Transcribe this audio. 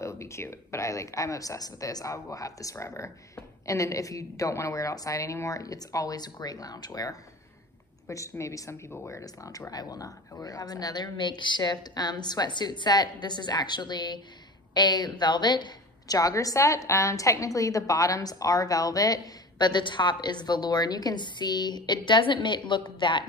It would be cute, but I'm obsessed with this. I will have this forever. And then if you don't want to wear it outside anymore, it's always great loungewear, which maybe some people wear it as loungewear. I will not. I wear it I have another makeshift sweatsuit set. This is actually a velvet jogger set. Technically the bottoms are velvet, but the top is velour, and you can see it doesn't look that